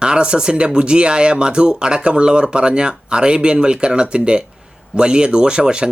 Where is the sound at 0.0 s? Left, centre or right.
Centre.